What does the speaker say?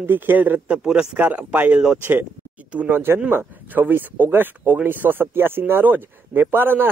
ખેલ રત્ન પુરસ્કાર અપાયેલો છે. જીતુનો જન્મ 26 ઓગસ્ટ 1987ના રોજ નેપાળના.